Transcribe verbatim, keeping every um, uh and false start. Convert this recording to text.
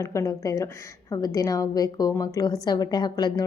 ಮಾಡ್ಕೊಂಡು ಹೋಗ್ತಾಯಿದ್ರು. ಹಬ್ಬದ ದಿನ ಹೋಗಬೇಕು, ಮಕ್ಕಳು ಹೊಸ ಬಟ್ಟೆ ಹಾಕೊಳ್ಳೋದು.